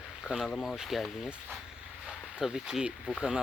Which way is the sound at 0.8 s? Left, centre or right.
Centre.